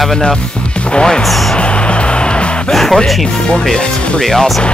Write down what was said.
Have enough points. 1440, that's pretty awesome.